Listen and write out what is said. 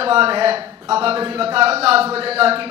है। अब आप वकार अल्लाह की।